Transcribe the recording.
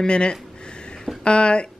A minute.